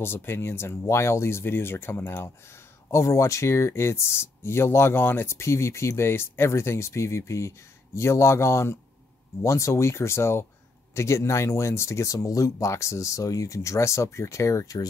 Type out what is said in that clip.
Opinions and why all these videos are coming out. Overwatch here, it's you log on, it's PvP based, everything's PvP. You log on once a week or so to get 9 wins, to get some loot boxes so you can dress up your characters.